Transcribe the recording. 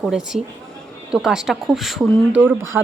করেছি। তো কাজটা খুব সুন্দরভাবে।